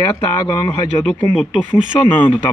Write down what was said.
Água lá no radiador com o motor funcionando, tá